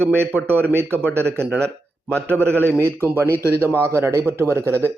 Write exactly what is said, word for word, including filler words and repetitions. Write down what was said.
மேற்பட்டோர் மீட்கப்பட்டிருக்கின்றனர். மற்றவர்களை மீட்கும் பணி துரிதமாக நடைபெற்று வருகிறது.